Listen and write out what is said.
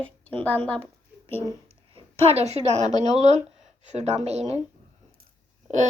Şuradan da beğenin. Pardon, şuradan abone olun. Şuradan beğenin.